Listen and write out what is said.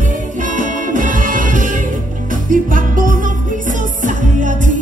The backbone of we society.